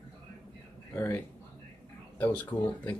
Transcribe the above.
All right, that was cool. Thank